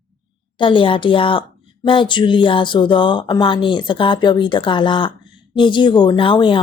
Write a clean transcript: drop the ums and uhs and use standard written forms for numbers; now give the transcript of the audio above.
တက်လျာတယောက်မတ်ဂျူလီယာဆိုသောအမနှင့်စကားပြောပြီးတကာလနေကြီးကိုနားဝင်အောင်။